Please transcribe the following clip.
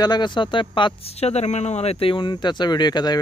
त्याला कसं आता 5च्या दरम्यान मला इथं येऊन त्याचा व्हिडिओ एखादा.